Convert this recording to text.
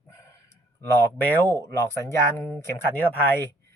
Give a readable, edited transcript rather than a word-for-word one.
หลอก belt หลอกสัญญาณเข็มขัดนิรภัย